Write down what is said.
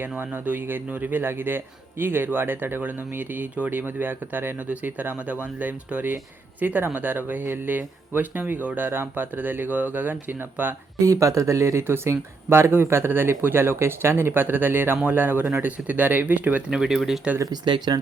ಏನು ಅನ್ನೋದು ಈಗ ಇನ್ನೂ ರಿವೀಲ್ ಆಗಿದೆ. ಈಗ ಇರುವ ಅಡೆತಡೆಗಳನ್ನು ಮೀರಿ ಈ ಜೋಡಿ ಮದುವೆ ಆಗುತ್ತಾರೆ ಅನ್ನೋದು ಸೀತಾರಾಮದ one line story. Seetharama ಧಾರಾವಾಹಿಯಲ್ಲಿ Vaishnavi Gowda Ram ಪಾತ್ರದಲ್ಲಿ, ಗಗನ್ ಚಿನ್ನಪ್ಪ ಸಿಹಿ ಪಾತ್ರದಲ್ಲಿ ರಿತು ಸಿಂಗ್, ಭಾರ್ಗವಿ ಪಾತ್ರದಲ್ಲಿ ಪೂಜಾ ಲೋಕೇಶ್, ಚಾಂದಿನಿ ಪಾತ್ರದಲ್ಲಿ ರಮೋಲಾ ಅವರು ನಟಿಸುತ್ತಿದ್ದಾರೆ. ಇವಿಷ್ಟು ಇವತ್ತಿನ ವಿಡಿಯೋ. ವಿಡಿಯೋ ಇಷ್ಟ ಆದರೆ please like.